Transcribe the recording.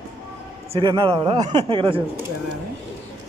Sería nada, ¿verdad? Gracias.